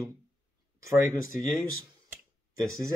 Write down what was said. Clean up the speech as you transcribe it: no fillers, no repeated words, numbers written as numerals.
Fragrance to use, this is